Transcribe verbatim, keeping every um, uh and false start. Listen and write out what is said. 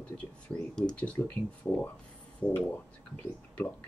Digit three. We're just looking for a four to complete the block.